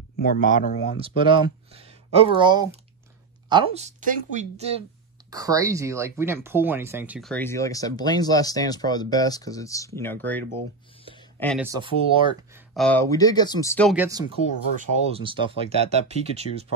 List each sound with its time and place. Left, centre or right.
0.2 s speech: left
0.9 s speech: centre
11.1 s a sound: centre
11.6 s speech: centre
12.7 s speech: centre